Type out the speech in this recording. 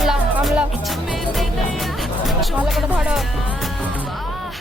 আমলা ভালো করে ধরো।